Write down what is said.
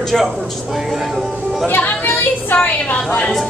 Joke. We're just waiting. Yeah, I'm really sorry about that.